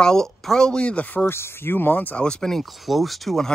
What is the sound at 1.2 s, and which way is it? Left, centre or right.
Speech, left.